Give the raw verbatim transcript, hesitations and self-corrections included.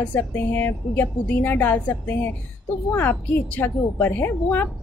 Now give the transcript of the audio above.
सकते हैं या पुदीना डाल सकते हैं, तो वो आपकी इच्छा के ऊपर है, वो आप।